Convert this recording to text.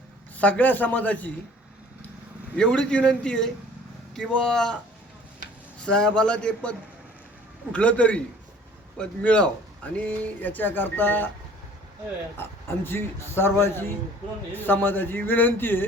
सगळ्या समाजाची एवढीच विनंती आहे की बुवा साहेबाला ते पद कुठलं तरी पद मिळावं आणि याच्याकरता आमची सर्वांची समाजाची विनंती आहे.